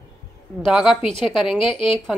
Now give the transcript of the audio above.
धागा पीछे करेंगे, एक फंदा।